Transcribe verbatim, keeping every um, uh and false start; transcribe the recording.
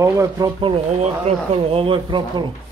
Ovo je propalo, ovo je propalo, ovo je propalo.